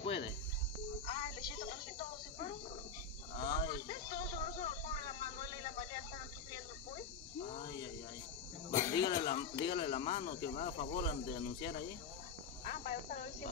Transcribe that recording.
Puede. Ay, lechita, pero si todos se fueron. Ay. Todos se fueron, solo pobre la Manuela y la María están aquí friendo pollo. Ay, ay, ay. Va, dígale la mano que va a favor de anunciar ahí. Ah, vaya, ahorita.